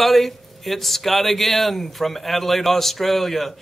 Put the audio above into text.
Everybody, it's Scott again from Adelaide, Australia.